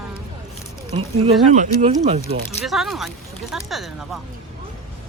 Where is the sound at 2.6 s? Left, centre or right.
Centre.